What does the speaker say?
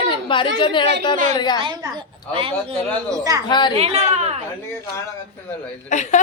ಭಾರಿ ಚಂದ ಹೇಳತ್ತಾರ ನೋಡ್ರಿ ಈಗ. ಹಾ ರೀ. ಕಣ್ಣಿಗೆ ಕಾಣಕತ್ತದಲ್ಲ ಇದ್ರ.